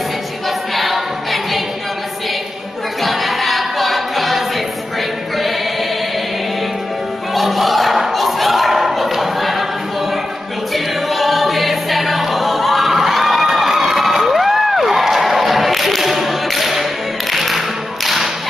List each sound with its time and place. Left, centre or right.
0.7 s choir: centre
3.0 s choir: centre
7.3 s a sound: centre
10.7 s choir: centre
17.3 s music: centre
18.0 s whip: centre